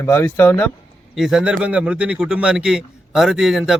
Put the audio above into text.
భావిస్తా ఉన్నాం. ఈ సందర్భంగా మృతుని కుటుంబానికి భారతీయ జనతా